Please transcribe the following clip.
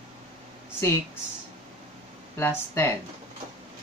6 plus 10.